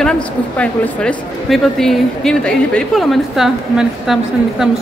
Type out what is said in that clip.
Ο Νάμις που έχει πάει πολλές φορές μου είπε ότι είναι τα ίδια περίπου, αλλά με ανοιχτά, σαν ανοιχτά.